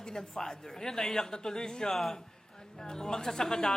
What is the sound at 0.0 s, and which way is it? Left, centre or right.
A man's voice, centre.